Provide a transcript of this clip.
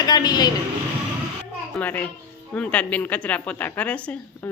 ગાડી લઈને. અમારે મુમતાજબેન કચરા પોતા કરે છે.